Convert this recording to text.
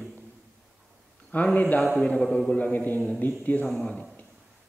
ආන්නේ ධාතු වෙනකොට ඔයගොල්ලන්ගේ තියෙන දිට්ඨිය සම්මා දිට්ඨිය.